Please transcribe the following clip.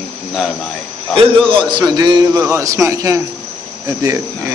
No, mate. It looked like smack. Did it look like smack can? It did.